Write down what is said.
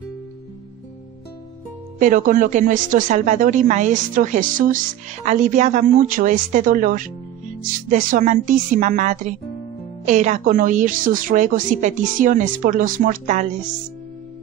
Pero con lo que nuestro Salvador y Maestro Jesús aliviaba mucho este dolor de su amantísima Madre, era con oír sus ruegos y peticiones por los mortales.